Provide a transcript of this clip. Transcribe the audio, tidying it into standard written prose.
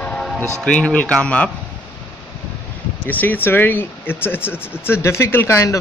The screen will come up. You see, it's a difficult kind of